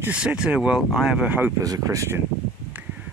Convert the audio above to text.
Just said to her, well, I have a hope as a Christian.